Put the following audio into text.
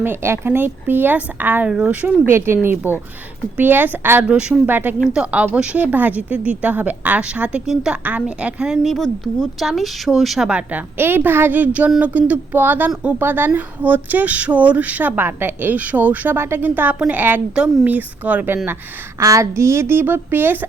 আমি এখানে পেঁয়াজ আর রসুন বেটে নিব। পেঁয়াজ আর রসুন বাটা কিন্তু অবশ্যই ভাজিতে দিতে হবে। আর সাথে কিন্তু আমি এখানে নিব 2 চামচ সরষা বাটা। এই ভাজির জন্য কিন্তু প্রধান উপাদান হচ্ছে সরষা বাটা। এই সরষা বাটা কিন্তু আপনি একদম মিস করবেন না। আর দিয়ে দিব পেঁয়াজ।